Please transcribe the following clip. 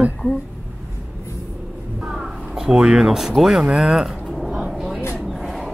こういうのすごいよね。かっこいいよね。